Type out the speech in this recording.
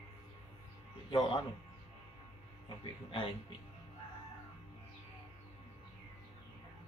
ពាក្យចូលអត់នោះចង់ពាក្យខ្លួនឯងពាក្យ។